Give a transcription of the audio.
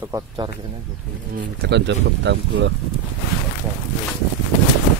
Teko cor kene gitu. Tekan jaba 40.